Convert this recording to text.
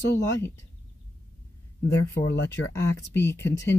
light. Therefore let your acts be continual.